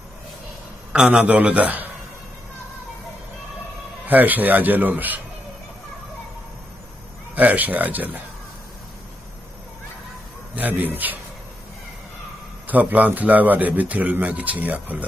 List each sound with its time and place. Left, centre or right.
0.9 s a man's voice: centre
4.1 s a man's voice: right
7.3 s a man's voice: right
10.5 s a man's voice: right
12.6 s a man's voice: right